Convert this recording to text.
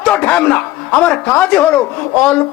ঢ্যামনা, আমার কাজ হলো অল্প।